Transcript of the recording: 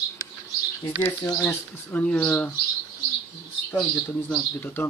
И здесь они ставят где-то, не знаю, где-то там.